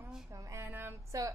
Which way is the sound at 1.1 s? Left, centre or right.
Right.